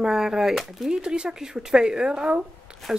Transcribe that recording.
Maar ja, die drie zakjes voor €2.